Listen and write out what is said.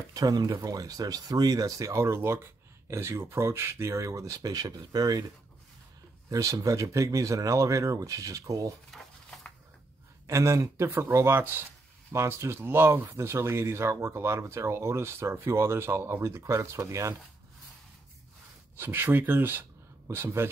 Turn them different ways. There's three. That's the outer look as you approach the area where the spaceship is buried. There's some Vegepygmies in an elevator, which is just cool. And then different robots, monsters. Love this early 80s artwork. A lot of it's Errol Otis. There are a few others. I'll read the credits toward the end. Some Shriekers with some Veg.